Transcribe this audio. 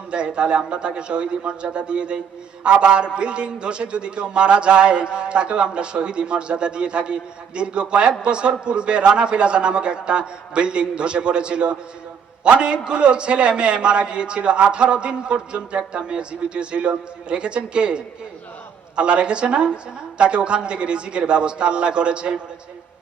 দেয়, তাহলে আমরা তাকে শহীদি মর্যাদা দিয়ে দেই। আবার বিল্ডিং ধসে যদি কেউ মারা যায়, তাকেও আমরা শহীদি মর্যাদা দিয়ে থাকি। দীর্ঘ কয়েক বছর পূর্বে রানা প্লাজা নামক একটা বিল্ডিং ধসে পড়েছিল, অনেকগুলো ছেলে মেয়ে মারা গিয়েছিল। 18 দিন পর্যন্ত একটা মেয়ে জীবিত ছিল। রেখেছেন কে? আল্লাহ রেখেছে না? তাকে ওখান থেকে রিজিকের ব্যবস্থা আল্লাহ করেছে।